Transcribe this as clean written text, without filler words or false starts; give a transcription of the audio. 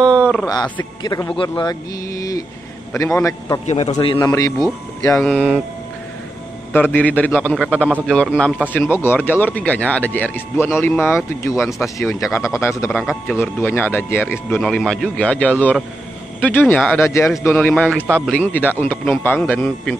Asik, kita ke Bogor lagi. Tadi mau naik Tokyo Metro seri 6000 yang terdiri dari 8 kereta dan masuk jalur 6 stasiun Bogor. Jalur 3-nya ada JR East 205 tujuan stasiun Jakarta Kota yang sudah berangkat. Jalur 2-nya ada JR East 205 juga. Jalur 7-nya ada JR East 205 yang stabling tidak untuk penumpang dan pintu.